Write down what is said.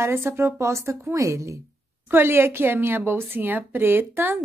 Essa proposta com ele. Escolhi aqui a minha bolsinha preta.